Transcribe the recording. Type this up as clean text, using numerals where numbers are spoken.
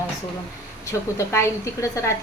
सोडून. छकू तर कायम तिकडंच राहते.